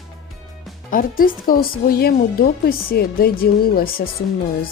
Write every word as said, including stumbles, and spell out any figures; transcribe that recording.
Артистка у своєму дописі, де ділилася сумною